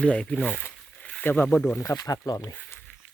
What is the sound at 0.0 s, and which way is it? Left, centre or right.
Speech, left.